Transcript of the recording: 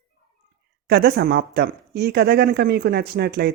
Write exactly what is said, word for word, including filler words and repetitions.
కథ సమాప్తం. ఈ కథ గనుక మీకు నచ్చినట్లయితే.